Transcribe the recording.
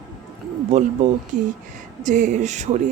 বলবো কি যে শরীর।